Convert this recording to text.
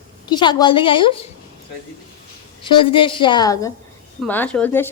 কি শাক বল দেখি আয়ুষ? সজনের শাক। মা সজনের।